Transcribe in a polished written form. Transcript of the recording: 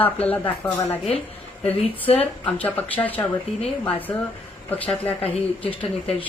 आपल्याला दाखवावा लागेल. रीतसर आमच्या पक्षाच्या वतीने माझं पक्षातल्या काही ज्येष्ठ नेत्यांशी.